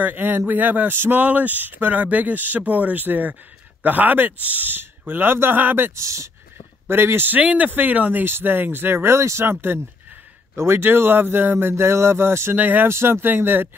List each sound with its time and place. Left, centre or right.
0.0 s a man's voice: right
5.9 s speech: right
6.9 s a man's voice: right
7.4 s a man's voice: right
12.8 s a man's voice: right